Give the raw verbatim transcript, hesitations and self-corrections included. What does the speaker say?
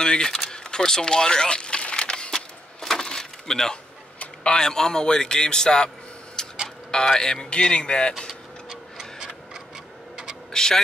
Let me get, pour some water out. But no, I am on my way to GameStop. I am getting that shiny.